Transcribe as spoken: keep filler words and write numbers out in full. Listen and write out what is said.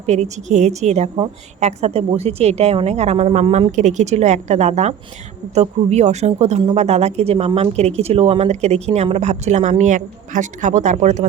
পেরেছি খেয়েছি। দেখো একসাথে বসেছি, এটাই অনেক। আর আমার মাম্মামকে রেখেছিল একটা দাদা, তো খুবই অসংখ্য ধন্যবাদ দাদাকে যে মাম্মামকে রেখেছিল। ও আমাদেরকে দেখিনি, আমরা ভাবছিলাম আমি এক ফার্স্ট খাবো, তারপরে তোমার।